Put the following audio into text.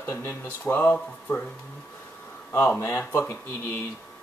Nothing in this world for free. Oh man, fucking EDA.